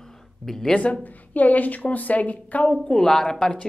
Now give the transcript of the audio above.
Beleza? E aí a gente consegue calcular a partir